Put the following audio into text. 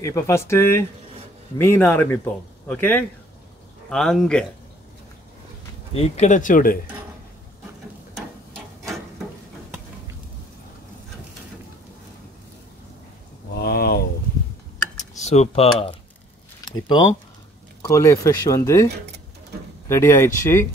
இப்போ ஃபஸ்ட்டு மீன் ஆரம்பிப்போம். ஓகே, அங்கே இக்கட சூடு. Wow, super. இப்போ கோலே ஃபிஷ் வந்து ரெடி ஆயிடுச்சு.